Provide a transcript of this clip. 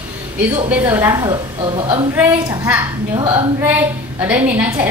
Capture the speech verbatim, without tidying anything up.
Ví dụ bây giờ đang ở, ở hợp âm rê chẳng hạn, nhớ hợp âm rê. Ở đây mình đang chạy.